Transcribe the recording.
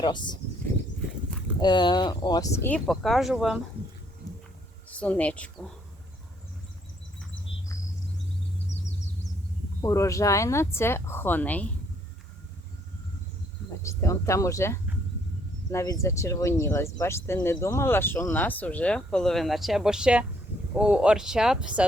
Ось, і покажу вам суничку. Урожайна це хоней. Бачите, он там уже навіть зачервонілась. Бачите, не думала, що у нас вже половина. Або ще у Орчат в